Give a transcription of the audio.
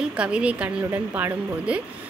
கவிதை கனலுடன் பாடும்போது.